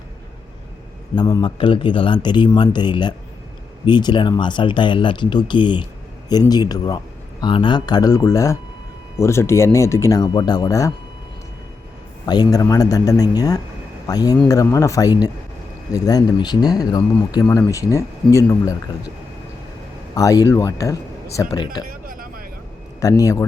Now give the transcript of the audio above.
நம்ம மக்களுக்கு இதெல்லாம் தெரியுமான்னு தெரியல. பீச்சில் நம்ம அசால்ட்டாக எல்லாத்தையும் தூக்கி எரிஞ்சிக்கிட்டு இருக்கிறோம். ஆனால் கடலுக்குள்ளே ஒரு சொட்டு எண்ணெயை தூக்கி நாங்கள் போட்டால் கூட பயங்கரமான தண்டனைங்க, பயங்கரமான ஃபைனு. இதுக்கு தான் இந்த மிஷினு. இது ரொம்ப முக்கியமான மிஷினு. இன்ஜின் ரூமில் இருக்கிறது oil water separator. தண்ணியை கூட.